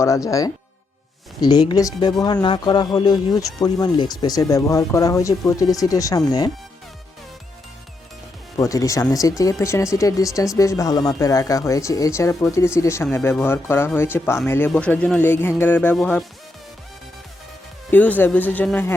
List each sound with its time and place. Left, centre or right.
0.0 s speech: centre
8.5 s speech: centre
17.9 s speech: centre